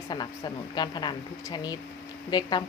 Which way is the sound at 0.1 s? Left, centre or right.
Centre.